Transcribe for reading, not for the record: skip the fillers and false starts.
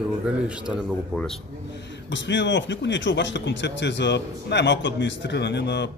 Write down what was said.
Въвели, ще стане много по-лесно. Господин Иванов, никой не е чул вашата концепция за най-малко администриране на